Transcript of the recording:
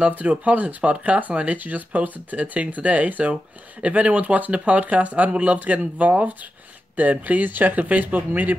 Love to do a politics podcast, and I literally just posted a thing today. So if anyone's watching the podcast and would love to get involved, then please check the Facebook media.